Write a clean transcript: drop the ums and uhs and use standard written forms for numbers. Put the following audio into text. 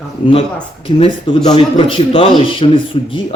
На Будь ласка. кінець то ви навіть Щодо судді. прочитали, що не судді,